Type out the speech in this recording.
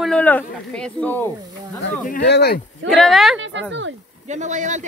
Lulo. Peso. ¿Qué, güey? ¿Crees? Yo me voy a llevar.